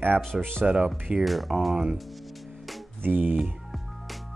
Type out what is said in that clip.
Apps are set up here on the